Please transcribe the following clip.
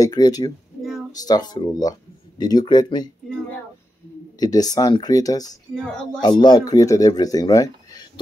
I create you? No. Astaghfirullah. Did you create me? No. Did the sun create us? No. Allah created everything, right?